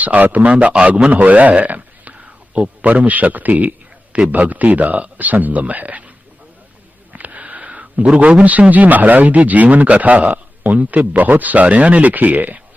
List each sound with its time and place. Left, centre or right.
0.0 s speech: right
0.4 s a man's voice: right
1.1 s a man's voice: right
2.1 s whispering: right
2.8 s a man's voice: right
7.1 s a sound: right
8.7 s a man's voice: right